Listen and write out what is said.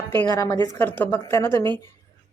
आप्पे घरामध्येच करतो, बघताय ना तुम्ही.